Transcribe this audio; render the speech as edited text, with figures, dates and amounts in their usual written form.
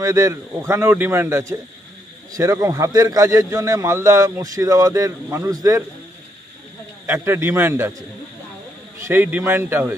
মেয়েদের ওখানেও ডিম্যান্ড আছে, সেরকম হাতের কাজের জন্য মালদা মুর্শিদাবাদের মানুষদের একটা ডিম্যান্ড আছে, সেই ডিম্যান্ডটা হয়েছে।